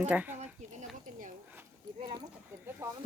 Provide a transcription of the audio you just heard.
จ้ะ เพราะว่าขีดไว้แล้วว่าเป็นหยัง ขีดไว้แล้วมันก็เป็นแต่พอมัน